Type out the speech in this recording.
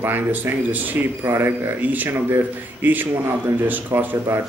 Buying this thing. It's a cheap product. Each one of them just cost about